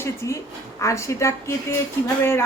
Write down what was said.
এসেছি, আর সেটা কেটে কিভাবে।